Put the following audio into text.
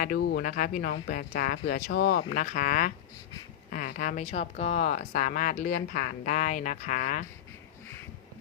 ดูนะคะ พี่น้องเผื่อจ๋าเผื่อชอบนะคะ ถ้าไม่ชอบก็สามารถเลื่อนผ่านได้นะคะ